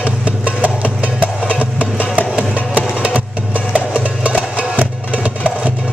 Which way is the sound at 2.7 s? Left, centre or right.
Right.